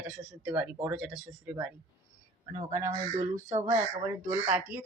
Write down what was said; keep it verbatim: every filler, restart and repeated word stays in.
শ্বশুরদের বাড়ি, বড় জ্যাঠা শ্বশুরের বাড়ি। মানে ওখানে আমাদের দোল উৎসব হয়, একেবারে দোল কাটিয়ে।